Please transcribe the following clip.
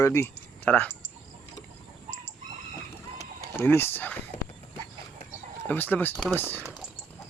Birdie, tara. Bilis. Labas, labas, labas.